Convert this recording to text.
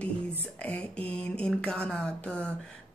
In Ghana, the